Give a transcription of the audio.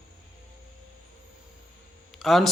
Answer.